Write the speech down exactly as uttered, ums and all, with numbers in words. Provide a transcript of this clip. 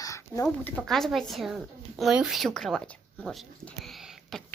Но буду показывать э, мою всю кровать. Може. Так.